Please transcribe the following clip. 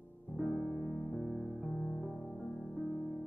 (no speech)